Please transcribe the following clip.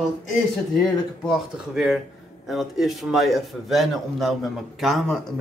Wat is het heerlijke, prachtige weer. En wat is voor mij even wennen om nou met mijn camera,